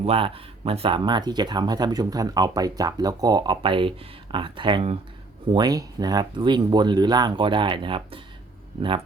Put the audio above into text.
ว่ามันสามารถที่จะทำให้ท่านผู้ชมท่านเอาไปจับ แล้วก็เอาไป แทงหวยนะครับ วิ่งบนหรือล่างก็ได้นะครับ